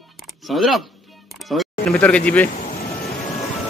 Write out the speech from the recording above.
समझ रहे हो आप? ଭିତରକେ ଯିବେ।